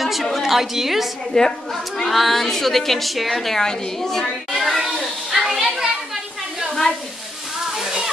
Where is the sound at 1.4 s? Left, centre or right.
Centre.